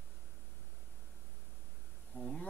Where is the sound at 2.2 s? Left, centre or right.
Centre.